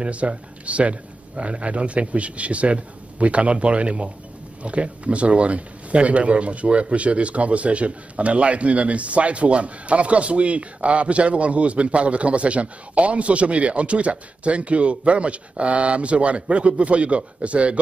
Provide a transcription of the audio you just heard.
Minister said, and I don't think she said we cannot borrow anymore. Okay? Mr. Rewane, thank you very much. We appreciate this conversation, an enlightening and insightful one. And of course, we appreciate everyone who has been part of the conversation on social media, on Twitter. Thank you very much, Mr. Rewane. Very quick before you go, it's a